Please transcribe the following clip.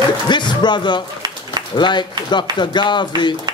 This brother, like Dr. Garvey,